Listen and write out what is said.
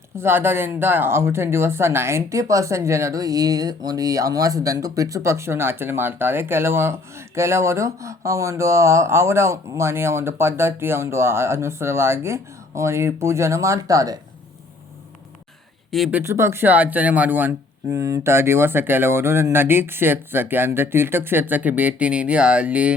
So ಆದ್ದರಿಂದ ಅವತ್ತಿನ ದಿವಸ 90% ಜನರು ಈ ಅಮಾವಾಸ್ಯೆದಂದು ಪಿತೃಪಕ್ಷವನ್ನು ಆಚರಣೆ ಮಾಡ್ತಾರೆ. ಕೆಲವರು ಒಂದು ಅವರ ಮನೆಯ ಒಂದು ಪದ್ಧತಿಯ ಒಂದು ಅನುಸಾರವಾಗಿ ಈ ಪೂಜೆಯನ್ನು ಮಾಡ್ತಾರೆ. ಈ ಪಿತೃಪಕ್ಷ ಆಚರಣೆ ಮಾಡುವಂಥ ದಿವಸ ಕೆಲವರು ನದಿ ಕ್ಷೇತ್ರಕ್ಕೆ, ಅಂದರೆ ತೀರ್ಥಕ್ಷೇತ್ರಕ್ಕೆ ಭೇಟಿ ನೀಡಿ ಅಲ್ಲಿ.